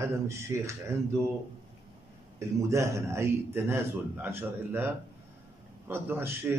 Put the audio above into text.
عدم الشيخ عنده المداهنة أي التنازل عن شرع الله، ردوا على الشيخ.